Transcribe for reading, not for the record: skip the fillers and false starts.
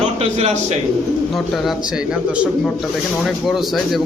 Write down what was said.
নটটা হচ্ছে রাজশাহী। নটটা রাজশাহী না দর্শক, নটটা দেখেন অনেক বড় সাইজ এবং।